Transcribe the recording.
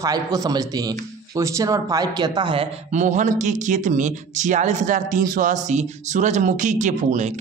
5 को समझते हैं। क्वेश्चन नंबर 5 कहता है मोहन के खेत में 46,380 सूरजमुखी के फूल हैं।